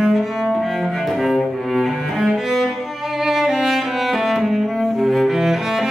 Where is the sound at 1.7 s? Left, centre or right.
Centre.